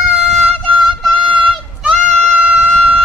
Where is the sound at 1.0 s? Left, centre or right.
Right.